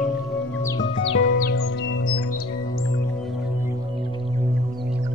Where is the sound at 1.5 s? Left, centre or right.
Left.